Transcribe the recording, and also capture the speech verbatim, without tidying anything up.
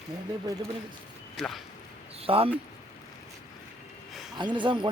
ఇట్లా. స్వామి ఆంజనేయ స్వామి.